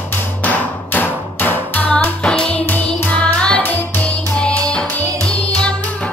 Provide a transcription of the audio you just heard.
आंखें निहारती है मेरी।